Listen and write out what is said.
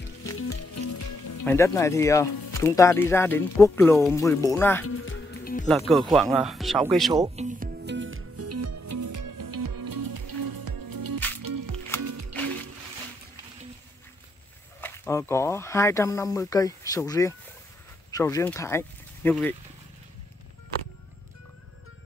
Mảnh đất này thì chúng ta đi ra đến quốc lộ 14A là cỡ khoảng 6 cây số. Có 250 cây sầu riêng Thái như quý vị.